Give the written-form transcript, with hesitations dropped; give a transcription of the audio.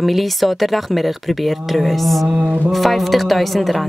Familie Saterdagmiddag probeer troos. R50 000.